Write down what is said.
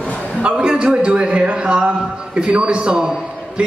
Are we going to do a duet here? If you know this song, please.